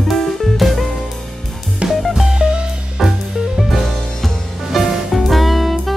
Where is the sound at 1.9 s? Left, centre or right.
Centre.